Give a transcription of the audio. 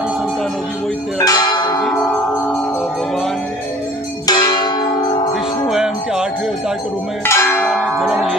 संतान होगी वही तेरा वध करेगी। और भगवान जो विष्णु है उनके आठवें अवतार के रूप में उन्होंने जन्म लिया।